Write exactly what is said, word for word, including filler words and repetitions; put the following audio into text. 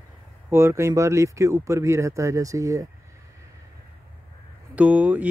और कई बार लीफ के ऊपर भी रहता है, जैसे ये। तो ये।